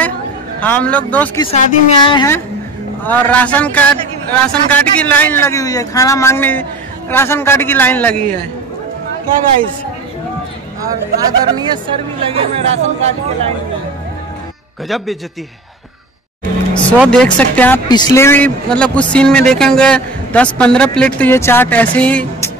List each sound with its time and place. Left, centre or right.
0.6 s speech: centre
1.4 s speech: centre
10.8 s speech: centre
16.7 s speech: centre